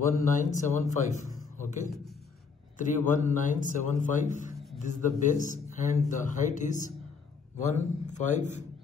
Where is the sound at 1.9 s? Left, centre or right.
Centre.